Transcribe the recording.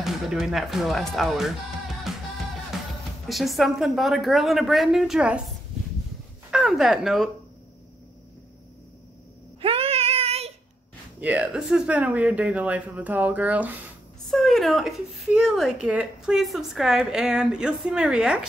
I've been doing that for the last hour. It's just something about a girl in a brand new dress. On that note, hey! Yeah, this has been a weird day in the life of a tall girl. So, you know, if you feel like it, please subscribe and you'll see my reaction.